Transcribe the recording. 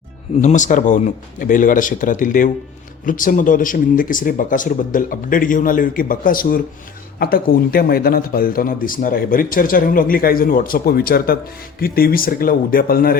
नमस्कार भावांनो, बैलगाडा क्षेत्रातील देव वृत्सम द्वादशम हिंदकेसरी बकासूरबद्दल अपडेट घेऊन आले की बकासूर आता कोणत्या मैदानात पळताना दिसणार आहे. बरीच चर्चा राहू लागली. काही जण व्हॉट्सअपवर विचारतात की 23 तारखेला उद्या पळणार.